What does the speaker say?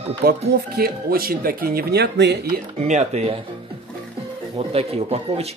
Упаковки очень такие невнятные и мятые. Вот такие упаковочки.